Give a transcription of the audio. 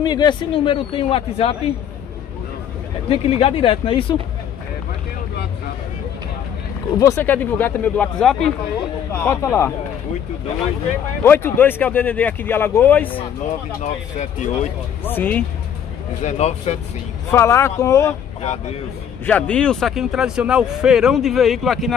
Amigo, esse número tem um WhatsApp? Não. Tem que ligar direto, não é isso? É, mas tem o do WhatsApp. Você quer divulgar também o do WhatsApp? Pode falar. 82. 82, que é o DDD aqui de Alagoas. É, 9978. Sim. 1975. Falar com o Jadilson. Jadilson, aqui no tradicional feirão de veículo aqui na